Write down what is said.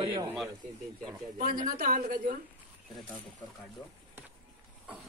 पांच जना तो हाल का जो।